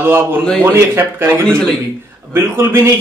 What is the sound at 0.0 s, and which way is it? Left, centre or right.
A man's voice, right.